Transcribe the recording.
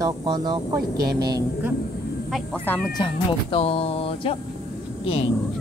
男の子イケメンくん。はい、おさむちゃんも登場。元。